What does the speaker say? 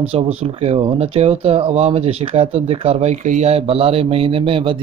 سو وصول ڪيو. هن چيو ته عوام جي شڪايتن تي ڪارروائي ڪئي آهي، ڀلاري مهيني ۾ وڌيڪ.